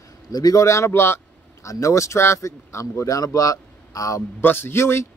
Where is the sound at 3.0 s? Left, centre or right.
Left.